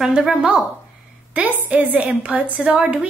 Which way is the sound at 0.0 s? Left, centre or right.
Centre.